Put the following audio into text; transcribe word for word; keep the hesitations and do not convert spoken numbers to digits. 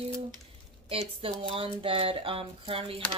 It's the one that um, currently has.